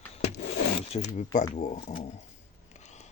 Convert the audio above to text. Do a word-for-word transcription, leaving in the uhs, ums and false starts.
Coś wypadło. O.